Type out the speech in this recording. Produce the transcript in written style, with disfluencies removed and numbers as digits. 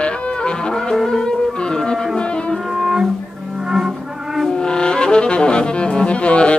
(no speech)